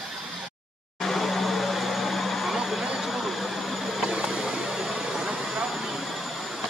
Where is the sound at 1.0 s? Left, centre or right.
Centre.